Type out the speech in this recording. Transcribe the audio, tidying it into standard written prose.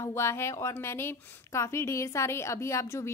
हुआ है। और मैंने काफ़ी ढेर सारे अभी आप जो